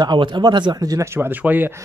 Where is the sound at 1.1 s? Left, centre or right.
Right.